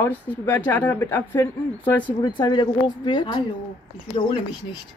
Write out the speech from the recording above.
Dich nicht mit meinem Theater damit abfinden, soll jetzt die Polizei wieder gerufen wird? Hallo, ich wiederhole mich nicht.